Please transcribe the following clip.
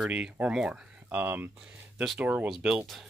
30 or more. This door was built.